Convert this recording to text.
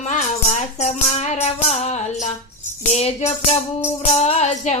વાસ મારા વાલા, દેજો પ્રભુ વ્રજ.